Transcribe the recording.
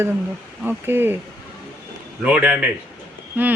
Okay. No damage.